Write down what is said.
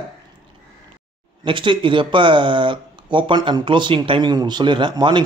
Next இது எப்போ open and closing timing உங்களுக்கு சொல்லிடுறேன். மார்னிங்.